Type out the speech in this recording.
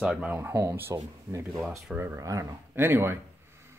my own home, so maybe it'll last forever. I don't know. Anyway,